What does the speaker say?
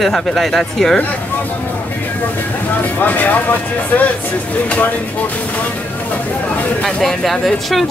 Still have it like that here. Mommy, how much is it? 16, 20, 14. And then they have the